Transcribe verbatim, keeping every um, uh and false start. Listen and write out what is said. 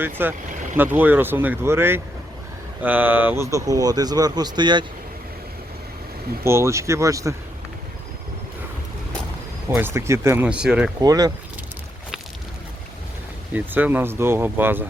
На двоє розсувних дверей. Е, Воздуховоди зверху стоять. Полочки, бачите. Ось такий темно-сірий колір. І це в нас довга база.